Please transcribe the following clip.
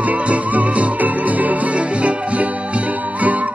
(no speech)